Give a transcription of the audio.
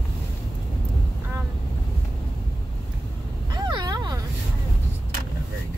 I don't know. Not very good.